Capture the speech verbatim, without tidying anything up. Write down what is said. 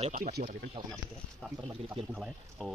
काफी अच्छी हवा चल रही है फ्रेंड्स, क्या बताऊं, आप देख सकते हैं काफी पतंगबाजी के लिए काफी अनुकूल हवा है। और।